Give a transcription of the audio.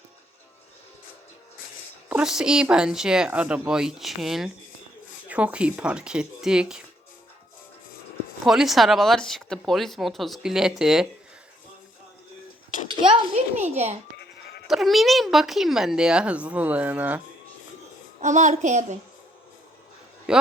Burası iyi bence araba için. Çok iyi park ettik. Polis arabalar çıktı. Polis motosikleti. Ya binmeyeceğim. Dur mineyim bakayım ben de ya hızlılığına. Ama arkaya bin.